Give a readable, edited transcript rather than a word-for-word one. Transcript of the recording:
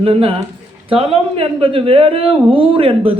என்னன்னா, தலம் என்பது வேறு, ஊர் என்பது.